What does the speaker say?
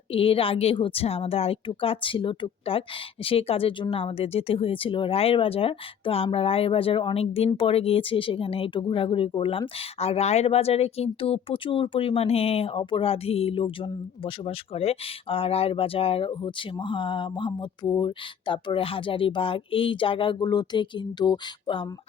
এর আগে হচ্ছে আমাদের আরেকটু কাজ ছিল টুকটাক, সেই কাজের জন্য আমাদের যেতে হয়েছিল রায়ের বাজার। তো আমরা রায়ের বাজার অনেক দিন পরে গিয়েছি, সেখানে একটু ঘোরাঘুরি করলাম। আর রায়ের বাজারে কিন্তু প্রচুর পরিমাণে অপরাধী লোকজন বসবাস করে। রায়ের বাজার হচ্ছে মোহাম্মদপুর, তারপরে হাজারীবাগ, এই জায়গাগুলোতে কিন্তু।